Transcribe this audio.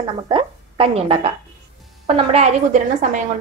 നമുക്ക് കഞ്ഞി ഉണ്ടാക്കാം. അപ്പം നമ്മുടെ അരി കുതിരുന്ന സമയം കൊണ്ട്